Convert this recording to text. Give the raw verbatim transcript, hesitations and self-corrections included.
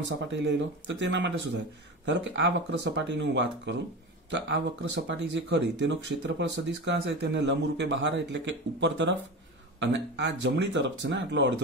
સપાટી લઈ લો. તો તેના માટે શું થાય? ધારો કે આ વક્ર સપાટીની હું વાત કરું તો આ વક્ર સપાટી જે ખરી તેનો ક્ષેત્રફળ સદિશ ક્યાં છે? તેને લંબરૂપે બહાર, એટલે કે ઉપર તરફ, અને આ જમણી તરફ છે ને આટલો અડધો.